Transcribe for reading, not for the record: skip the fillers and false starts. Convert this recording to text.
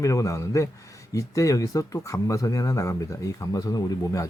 이라고 나오는데 이때 여기서 또 감마선이 하나 나갑니다. 이 감마선은 우리 몸에 아주